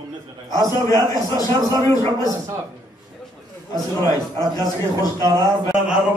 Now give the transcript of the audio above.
صافي، على الإحصاء شهر صافي ورجعوا القسم. السيد الرئيس، راه خاصك يخرج قرار مع.